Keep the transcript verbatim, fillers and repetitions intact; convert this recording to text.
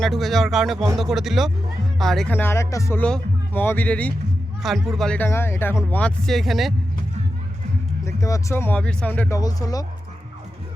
ঢুকে যাওয়ার কারণে বন্ধ করে দিল। আর এখানে আর একটা সোলো মহাবীরেরই, খানপুর বালিডাঙ্গা, এটা এখন বাঁধছে এখানে, দেখতে পাচ্ছ মহাবীর সাউন্ডের ডবল সোলো।